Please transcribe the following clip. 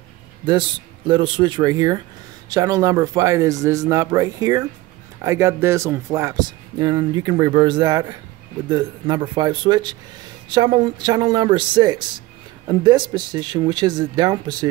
This little switch right here. Channel number 5 is this knob right here. I got this on flaps, and you can reverse that with the number 5 switch. Channel number 6, on this position, which is the down position.